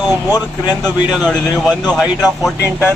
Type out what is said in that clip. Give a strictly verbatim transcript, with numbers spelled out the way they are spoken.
ಮೂರು ಕ್ರೇನ್ದು ವಿಡಿಯೋ ನೋಡಿದ್ರಿ. ಒಂದು hydra fourteen ton.